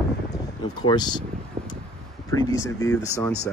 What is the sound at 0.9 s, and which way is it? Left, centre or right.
Speech, centre.